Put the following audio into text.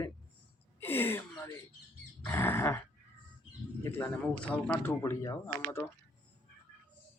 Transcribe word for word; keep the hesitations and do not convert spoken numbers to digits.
એ મારે એકલાને બહુ સારું કાઠું પડી જાવ આમાં તો.